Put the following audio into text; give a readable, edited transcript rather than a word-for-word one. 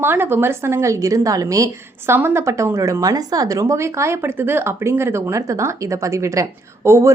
விமர்சனங்கள் இருந்தாலுமே சம்பந்தப்பட்டவங்களோட மனசை அது ரொம்பவே காயப்படுத்துது அப்படிங்கறத உணர்த்து தான் இதை பதிவிடுறேன். ஒவ்வொரு